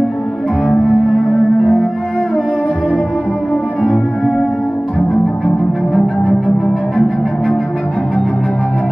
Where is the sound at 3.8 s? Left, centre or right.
Left.